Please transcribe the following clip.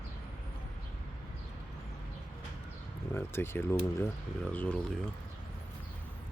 Evet, tek elle olunca biraz zor oluyor.